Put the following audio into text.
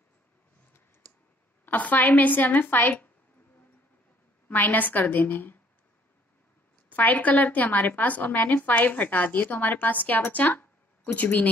अब 5 में से हमें 5 माइनस कर देने हैं। 5 कलर थे हमारे पास और मैंने 5 हटा दिए, तो हमारे पास क्या बचा, कुछ भी नहीं।